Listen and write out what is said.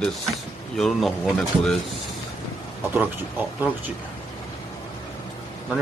です。夜の保護猫です。あ、トラ吉。あ、トラ吉。何？